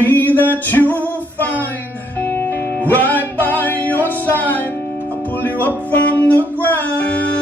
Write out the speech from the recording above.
Me that you'll find right by your side. I'll pull you up from the ground.